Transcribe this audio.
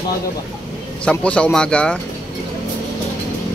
Umaga ba? 10 sa umaga.